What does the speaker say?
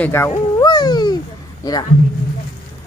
ก็โอ้ย นี่ล่ะ